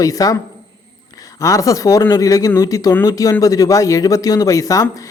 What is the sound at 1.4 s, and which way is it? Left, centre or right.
A man's voice, left.